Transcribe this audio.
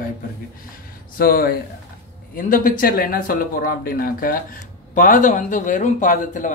வாய்ப்பு இருக்குது. ஸோ இந்த பிக்சரில் என்ன சொல்ல போகிறோம் அப்படின்னாக்கா, பாதம் வந்து வெறும் பாதத்தில்.